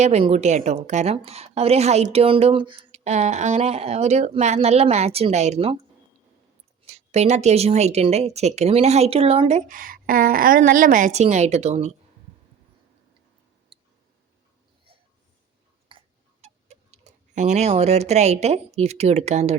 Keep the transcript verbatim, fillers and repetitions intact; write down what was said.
പെൺകുട്ടിയാട്ടോ. കാരണം അവർ ഹൈറ്റ് കൊണ്ടും അങ്ങനെ ഒരു നല്ല മാച്ച് ഉണ്ടായിരുന്നു. പെണ്ണ് അത്യാവശ്യം ഹൈറ്റ് ഉണ്ട്, ചെക്കന് പിന്നെ ഹൈറ്റ് ഉള്ളതുകൊണ്ട് അവർ നല്ല മാച്ചിങ് ആയിട്ട് തോന്നി. അങ്ങനെ ഓരോരുത്തരായിട്ട് ഗിഫ്റ്റ് കൊടുക്കാൻ തുടങ്ങി.